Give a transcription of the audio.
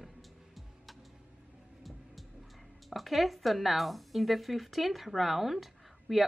Okay, so now in the 15th round we are